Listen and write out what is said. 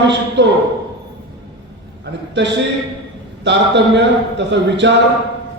शिकतो आणि तशी तारतम्य, तसा विचार.